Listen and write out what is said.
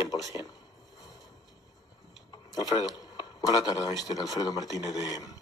100%. Alfredo. Bona tarda, míster. Alfredo Martínez de